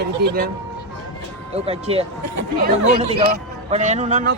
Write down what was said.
રીતિબેન એવું કઈ છે, આપણે બહુ નથી ખબર, પણ એનું નામ.